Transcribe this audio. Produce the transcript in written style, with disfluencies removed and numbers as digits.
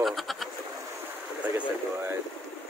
Taga Saguan.